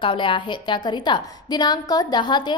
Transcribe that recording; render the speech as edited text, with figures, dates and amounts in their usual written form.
आहे. त्याकरिता दिनांक 10 ते